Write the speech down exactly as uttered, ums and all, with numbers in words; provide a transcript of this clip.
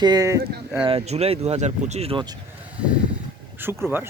জুলাই দু হাজার পঁচিশ রোজ শুক্রবার।